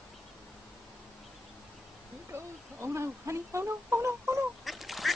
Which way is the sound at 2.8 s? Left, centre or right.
Right.